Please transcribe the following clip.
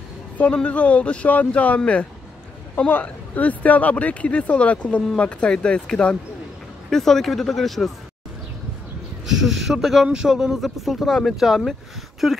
Sonra müze oldu. Şu an cami. Ama Hristiyanlar buraya kilise olarak kullanılmaktaydı eskiden. Bir sonraki videoda görüşürüz. Şurada görmüş olduğunuz yapı Sultanahmet Camii. Türkiye.